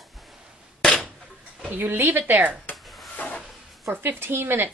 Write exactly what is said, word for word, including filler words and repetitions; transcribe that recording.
You leave it there for fifteen minutes.